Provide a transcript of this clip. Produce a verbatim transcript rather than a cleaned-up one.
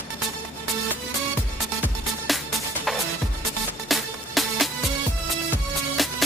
(no speech)